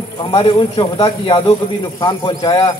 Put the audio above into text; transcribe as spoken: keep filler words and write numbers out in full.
हमारे उन शुहदा की यादों को भी नुकसान पहुंचाया।